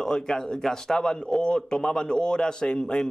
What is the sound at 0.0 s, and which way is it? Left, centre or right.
Speech, centre.